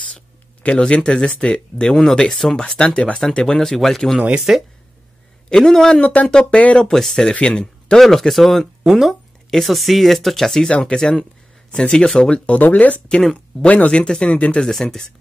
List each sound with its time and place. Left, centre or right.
0.0 s speech: left
2.1 s speech: centre
2.6 s speech: centre
5.5 s speech: centre
5.9 s speech: left
6.9 s speech: centre
12.5 s speech: left
14.6 s speech: centre